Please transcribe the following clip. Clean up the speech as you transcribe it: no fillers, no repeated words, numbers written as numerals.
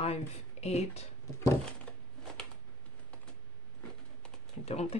5, 8. I don't think